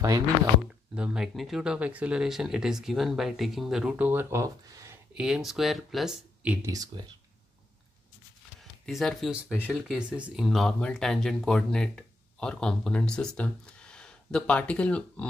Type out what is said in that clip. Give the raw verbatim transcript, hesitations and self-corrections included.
Finding out the magnitude of acceleration, it is given by taking the root over of A M square plus A T square. These are few special cases in normal tangent coordinate or component system. The particle